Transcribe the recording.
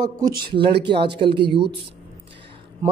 कुछ लड़के आजकल के यूथ्स।